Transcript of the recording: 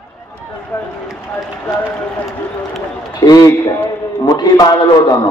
ठीक है, मुट्ठी बांध लो दोनों।